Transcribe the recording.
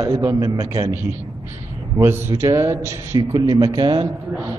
أيضا من مكانه، والزجاج في كل مكان.